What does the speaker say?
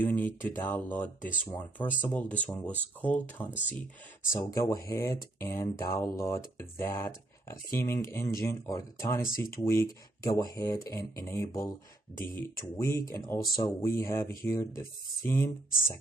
You need to download this one. First of all, this one was called Tonnassie. So go ahead and download that theming engine or the Tonnassie tweak. Go ahead and enable the tweak. And also we have here the theme.